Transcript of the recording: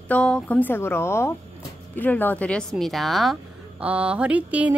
또 금색으로 띠를 넣어 드렸습니다. 허리띠는.